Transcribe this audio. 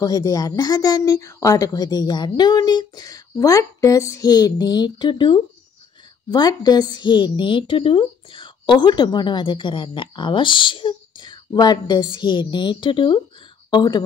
කොහෙද යන්න හදන්නේ? ඔයාට කොහෙද යන්න ඕනේ? What does he need to do? What does he need to do? ඔහුට මොනවද කරන්න අවශ්‍ය? What does he need to do? ඔහුට.